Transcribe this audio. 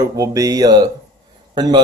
Will be pretty much.